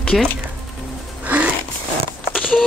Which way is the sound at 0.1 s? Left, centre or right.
Centre.